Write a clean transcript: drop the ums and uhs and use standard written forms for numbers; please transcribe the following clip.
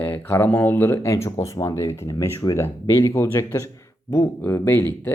Karamanoğulları en çok Osmanlı Devleti'ni meşgul eden beylik olacaktır. Bu beylikte